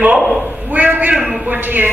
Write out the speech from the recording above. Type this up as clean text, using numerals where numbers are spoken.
Wuoyo gire onwoŋo pwod tye.